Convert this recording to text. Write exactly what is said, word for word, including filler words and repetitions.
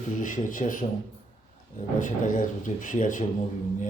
Którzy się cieszą, właśnie tak jak tutaj przyjaciel mówił, nie?